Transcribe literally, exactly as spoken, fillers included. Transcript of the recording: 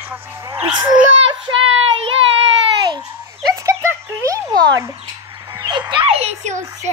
Slushy! Yay! Let's get that green one. A dinosaur.